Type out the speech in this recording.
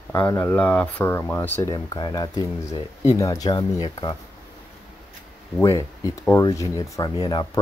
or no law firm and seh dem kinda things deh inna Jamaica weh it originate from. Yuh inna